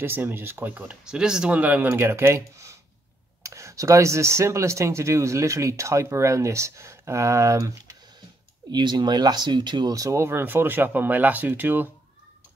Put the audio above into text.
This image is quite good. So this is the one that I'm going to get, okay? So guys, the simplest thing to do is literally type around this using my lasso tool. So over in Photoshop on my lasso tool,